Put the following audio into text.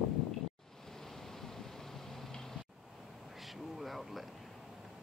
Shul Outlet.